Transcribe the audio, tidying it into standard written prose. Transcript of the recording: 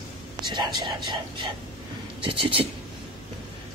Sit down, sit down, sit down, sit down. Sit, sit, sit.